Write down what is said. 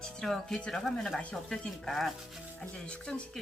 지지럭 개지럭 하면 맛이 없어지니까 완전히 숙성시켜.